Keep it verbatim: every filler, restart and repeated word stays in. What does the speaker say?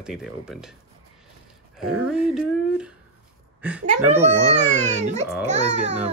I think they opened. Hurry, dude. Number, Number one. one. You Let's go. always get number.